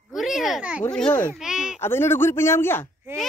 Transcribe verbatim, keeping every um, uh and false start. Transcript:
ᱜᱩᱨᱤᱡ ᱦᱟᱹᱨ᱾ ᱜᱩᱨᱤᱡ ᱦᱟᱹᱨ। ᱟᱫᱚ ᱤᱱᱟᱹ ᱜᱩᱨᱤᱡ ᱯᱮ ᱧᱟᱢ ᱜᱮᱭᱟ?